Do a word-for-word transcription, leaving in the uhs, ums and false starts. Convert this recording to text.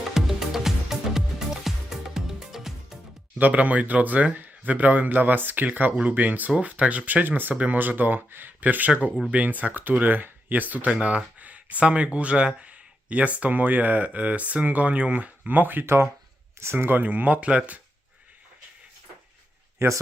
Dobra, moi drodzy, wybrałem dla Was kilka ulubieńców, także przejdźmy sobie może do pierwszego ulubieńca, który jest tutaj na samej górze. Jest to moje Syngonium Mojito, Syngonium Motlet. Ja